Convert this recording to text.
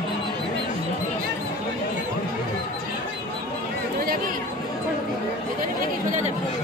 ভেতরে যাবি? ভেতরে নাকি সোজা যাবি?